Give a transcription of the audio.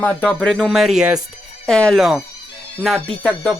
Ma dobry numer jest. Elo. Na bitach.